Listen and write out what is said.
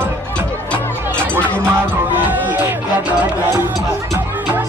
Mutima.